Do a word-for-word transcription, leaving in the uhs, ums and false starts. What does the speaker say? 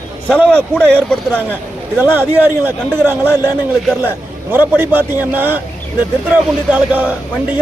செலவை கூட ஏற்படுத்துகிறாங்க. இதெல்லாம் அதிகாரிகளை கண்டுக்கிறாங்களா இல்லைன்னு எங்களுக்கு தெரில. முறைப்படி பார்த்தீங்கன்னா இந்த திருத்துறைப்பூண்டி தாலுக்கா வண்டியும்.